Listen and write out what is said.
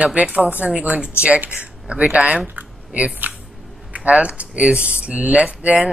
In update function, we're going to check every time if health is less than